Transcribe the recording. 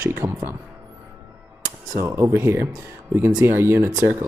Actually come from. So over here, we can see our unit circle.